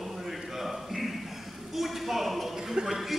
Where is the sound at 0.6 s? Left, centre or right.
Centre.